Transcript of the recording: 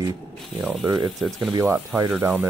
You know, it's going to be a lot tighter down there.